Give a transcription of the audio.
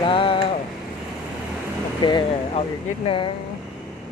แล้ว โอเค เอาอีกนิดนึง